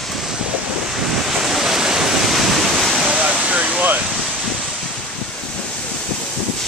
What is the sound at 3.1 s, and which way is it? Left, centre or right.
Vehicle, right.